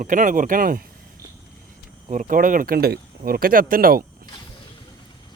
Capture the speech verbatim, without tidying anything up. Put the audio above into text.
കുറുക്കനാണ്, കുറുക്കനാണ്. കുറുക്ക അവിടെ കിടക്കുന്നുണ്ട്. കുറുക്ക ചത്തുണ്ടാവും.